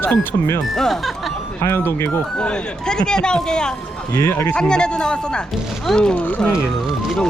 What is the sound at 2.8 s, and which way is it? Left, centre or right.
Speech, centre.